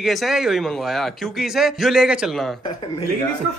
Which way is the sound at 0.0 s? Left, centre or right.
Centre.